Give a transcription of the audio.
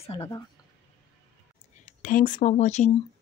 लगा। Thanks for watching.